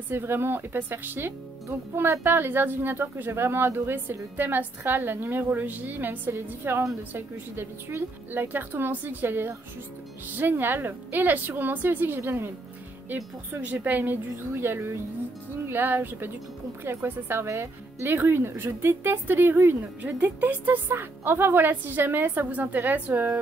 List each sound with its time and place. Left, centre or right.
0.1 s speech: right
13.1 s speech: right